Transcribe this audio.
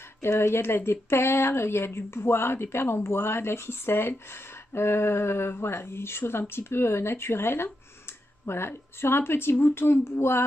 Il y a des perles, il y a du bois, des perles en bois, de la ficelle. Voilà, des choses un petit peu naturelles. Voilà, sur un petit bouton bois.